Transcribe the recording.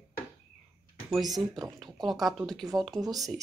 Molhozinho pronto. Vou colocar tudo aqui e volto com vocês.